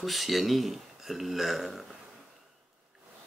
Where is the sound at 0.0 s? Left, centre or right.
Centre.